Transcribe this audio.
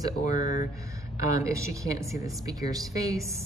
Or if she can't see the speaker's face.